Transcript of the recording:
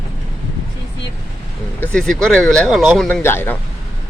40 ก็40ก็เร็วอยู่แล้วล้อมันตั้งใหญ่เนาะ